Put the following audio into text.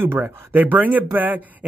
Brow. They bring it back.